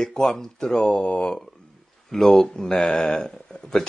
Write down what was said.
គាំទ្រលោកណែ។